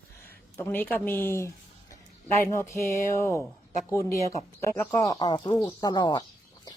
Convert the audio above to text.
ตรงนี้ก็มี ไดโนเคลตระกูลเดียวกับแล้วก็ออกลูกตลอด